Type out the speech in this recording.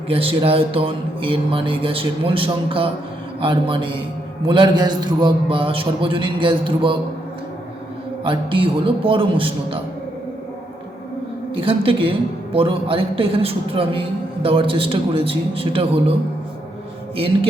গ্যাসের আয়তন, এন মানে গ্যাসের মোল সংখ্যা, আর মানে মোলার গ্যাস ধ্রুবক বা সর্বজনীন গ্যাস ধ্রুবক, আর টি হলো পরম উষ্ণতা। এখান থেকে আরেকটা এখানে সূত্র আমি দেওয়ার চেষ্টা করেছি, সেটা হলো এনকে।